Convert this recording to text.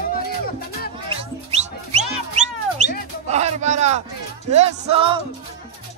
Bárbara, eso.